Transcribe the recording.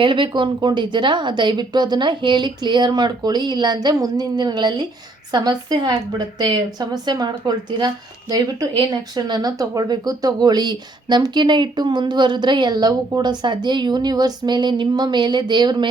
ಹೇಳಬೇಕು ಅಂದ್ಕೊಂಡಿದ್ದೀರಾ, ದಯವಿಟ್ಟು ಅದನ್ನು ಹೇಳಿ ಕ್ಲಿಯರ್ ಮಾಡ್ಕೊಳ್ಳಿ. ಇಲ್ಲಾಂದರೆ ಮುಂದಿನ ದಿನಗಳಲ್ಲಿ ಸಮಸ್ಯೆ ಆಗಿಬಿಡುತ್ತೆ, ಸಮಸ್ಯೆ ಮಾಡ್ಕೊಳ್ತೀರಾ. ದಯವಿಟ್ಟು ಏನು ಆ್ಯಕ್ಷನನ್ನು ತೊಗೊಳ್ಬೇಕು ತಗೊಳ್ಳಿ. ನಂಬಿಕೆನ ಇಟ್ಟು ಮುಂದುವರೆದ್ರೆ ಎಲ್ಲವೂ ಕೂಡ ಸಾಧ್ಯ. ಯೂನಿವರ್ಸ್ ಮೇಲೆ, ನಿಮ್ಮ ಮೇಲೆ, ದೇವ್ರ ಮೇಲೆ.